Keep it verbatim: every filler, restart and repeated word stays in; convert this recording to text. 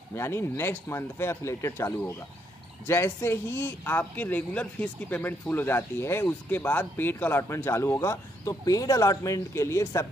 यानी next month पे affiliated चालू होगा। जैसे ही आपकी रेगुलर फीस की पेमेंट फुल हो जाती है उसके बाद पेड का अलॉटमेंट चालू होगा। तो पेड अलॉटमेंट के लिए।